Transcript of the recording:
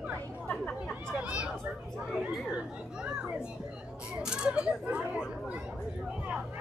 He's got his wheels hurt. He's in here.